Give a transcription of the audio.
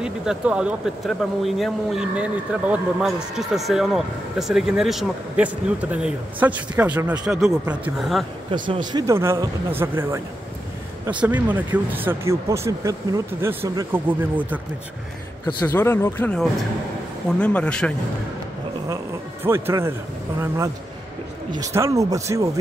Alibi da to, ali opet treba mu i njemu i meni, treba odmor malo, čisto da se ono, da se regenerišemo 10 minuta da ne igramo. Sad ću ti kažem nešto, ja dugo pratim ovo. Kad sam vas video na zagrevanju, ja sam imao neki utisak i u posljednjih 5 minuta 10 sam rekao gubimo utakmicu. Kad se Zoran okrene ovde, on nema rešenja. Tvoj trener, onaj mladi, je stalno ubacivao.